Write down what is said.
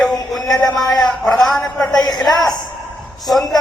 ഉന്നതമായ പ്രധാനപ്പെട്ട ഇഖ്ലാസ്, സ്വന്തം.